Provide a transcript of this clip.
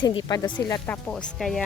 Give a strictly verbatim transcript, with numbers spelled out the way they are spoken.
Hindi pa daw sila tapos. Kaya.